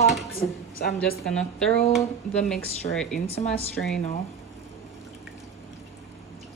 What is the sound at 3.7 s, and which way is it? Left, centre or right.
Speech, centre.